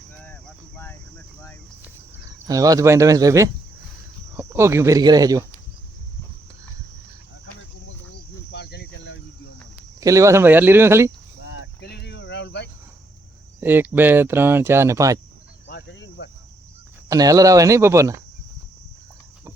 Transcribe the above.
અને વાસુભાઈ અને રમેશભાઈ ભાઈ ઓઘ્યું ફેરી કરે છે. જો, કેટલી વાસણ ભાઈ આટલી રહ્યું ખાલી? 1, 2, 3, 4 ને 5. અને હલર આવે નહીં બપોરના.